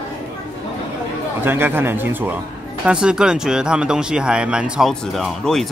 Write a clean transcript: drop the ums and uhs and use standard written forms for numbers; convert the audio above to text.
我这样应该看得很清楚了。但是个人觉得他们东西还蛮超值的哦。如果以